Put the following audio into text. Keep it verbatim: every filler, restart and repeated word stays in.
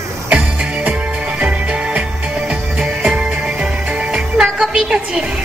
マコピーたち。